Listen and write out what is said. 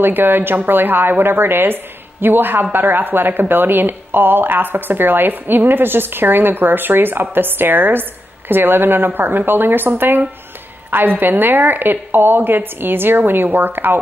Good, jump really high, whatever it is, you will have better athletic ability in all aspects of your life, even if it's just carrying the groceries up the stairs because you live in an apartment building or something. I've been there. It all gets easier when you work out.